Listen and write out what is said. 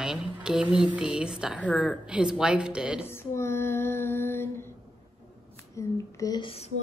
Gave me these that his wife did. This one and this one.